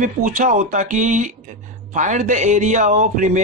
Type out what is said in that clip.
पूछा होता कि find the area of.